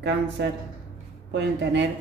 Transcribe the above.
Cáncer, pueden tener.